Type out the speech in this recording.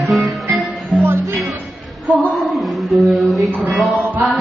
Он был микроб.